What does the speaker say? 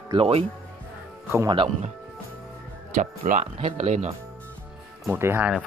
Lỗi, không hoạt động nữa. Chập loạn hết cả lên rồi. 1 T2 là.